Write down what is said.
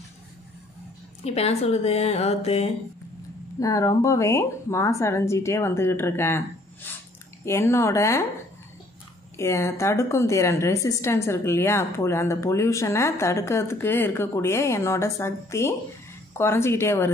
இப்போ என்ன சொல்லுது ஏர்த்து? நான் ரொம்பவே மாசு அடைஞ்சிட்டே வந்துக்கிட்டு இருக்கேன். என்னோட தடுக்கும் திறன், ரெசிஸ்டன்ஸ் இருக்கு இல்லையா, அந்த பொல்யூஷனை தடுக்கிறதுக்கு இருக்கக்கூடிய என்னோட சக்தி குறைஞ்சிக்கிட்டே வருது.